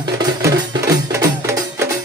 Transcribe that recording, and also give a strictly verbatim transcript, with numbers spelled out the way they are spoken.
(no speech)